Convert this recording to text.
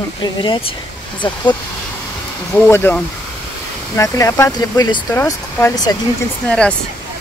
Проверять заход в воду. На Клеопатре были 100 раз, купались один единственный раз.